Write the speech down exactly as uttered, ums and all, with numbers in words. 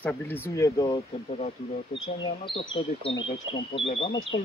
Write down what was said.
Stabilizuje do temperatury otoczenia, no to wtedy koneweczką podlewam, aczkolwiek